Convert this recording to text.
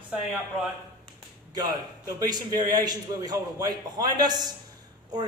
Staying upright, go. There'll be some variations where we hold a weight behind us or